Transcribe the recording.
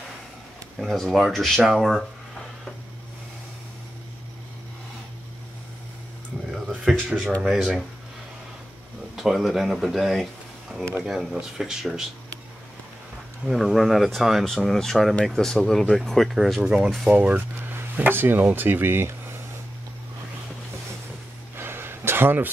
And has a larger shower. The fixtures are amazing. A toilet and a bidet. And again, those fixtures. I'm going to run out of time, so I'm going to try to make this a little bit quicker as we're going forward. You can see an old TV. Ton of